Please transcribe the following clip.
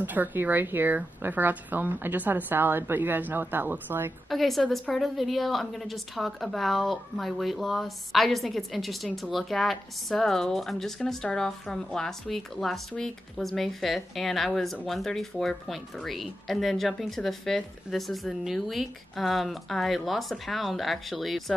Turkey right here, but I forgot to film. I just had a salad, but you guys know what that looks like. Okay, so this part of the video, I'm gonna just talk about my weight loss. I just think it's interesting to look at. So I'm just gonna start off from last week. Last week was May 5th and I was 134.3. And then jumping to the 5th, this is the new week. I lost a pound actually. So